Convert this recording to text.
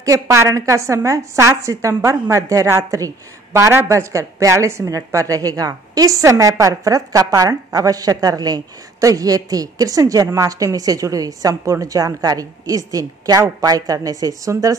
के पारण का समय 7 सितंबर मध्य रात्रि 12:42 पर रहेगा। इस समय पर व्रत का पारण अवश्य कर लें। तो ये थी कृष्ण जन्माष्टमी से जुड़ी हुई संपूर्ण जानकारी। इस दिन क्या उपाय करने से सुंदर।